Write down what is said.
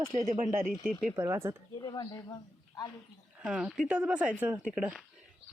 बसले ते भंडारी, ते पेपर वाचत. हां, तिथंच बसायचं तिकडं.